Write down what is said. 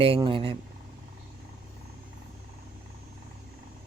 งๆหน่อยนะครับ